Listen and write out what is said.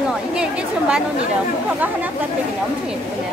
이게 지금 10,000원이래요. 국화가 하나 깍대기네. 엄청 예쁘네요.